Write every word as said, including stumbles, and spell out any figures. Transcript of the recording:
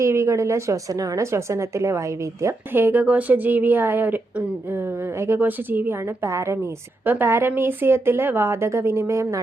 ജീവികളിലെ ശ്വസനമാണ് ശ്വസനത്തിലെ വൈവിധ്യം. ഏകകോശ ജീവിയായ ഒരു ഏകകോശ ജീവിയാണ് പാരമീസിയം. അപ്പോൾ പാരമീസിയത്തിൽ വാതക വിനിമയം.